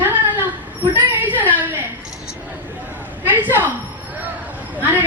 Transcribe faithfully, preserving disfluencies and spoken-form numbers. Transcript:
ഉഷാറാണല്ലോ. Food കഴിച്ചോ? രാവിലെ കഴിച്ചോ? ആരാ?